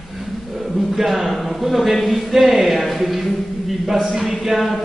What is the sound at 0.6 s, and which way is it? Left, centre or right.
A man's voice, centre.